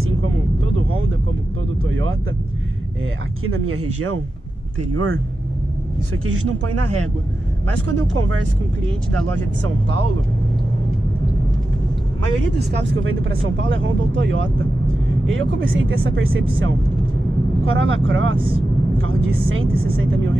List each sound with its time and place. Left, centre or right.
1.9 s vehicle: right
3.4 s speech: right
6.2 s speech: right
12.5 s speech: right